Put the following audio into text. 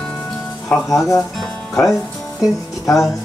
母が帰ってきた。